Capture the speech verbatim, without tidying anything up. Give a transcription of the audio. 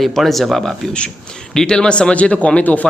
પણ જવાબ આપ્યો છે. ડિટેલમાં સમજીએ તો કોમી તોફાન.